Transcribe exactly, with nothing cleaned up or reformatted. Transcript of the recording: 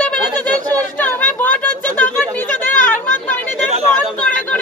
পেরেছে যে সুষ্ঠুভাবে ভোট হচ্ছে, তখন নিজেদের আর্মাদ বাহিনীদের ফোন করে করে।